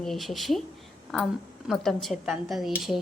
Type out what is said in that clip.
చేసేసి మొత్తం చెత్త అంతా తీసేసి.